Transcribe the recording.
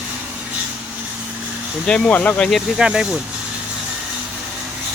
คุณยายม่วนเลาก็เฮ็ดคือกันได๋พู้น